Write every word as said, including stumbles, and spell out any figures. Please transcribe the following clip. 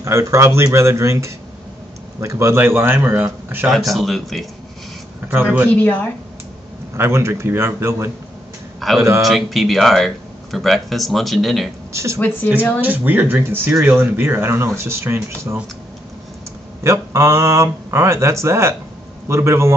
I would probably rather drink like a Bud Light Lime or a, a Shock Top. Absolutely. I probably would. Or P B R. I wouldn't drink P B R, but Bill would. But, I would uh, drink P B R for breakfast, lunch, and dinner. It's just With cereal in it? It's just weird drinking cereal in a beer. I don't know. It's just strange. So, yep. Um. All right. That's that. A little bit of a long.